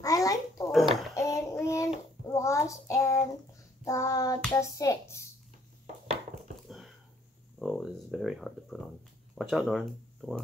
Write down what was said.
I like the Adrian, Ross, and the six. Oh, this is very hard to put on. Watch out, Norrin.